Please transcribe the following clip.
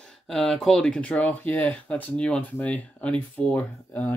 Quality control, yeah, that's a new one for me. Only 4.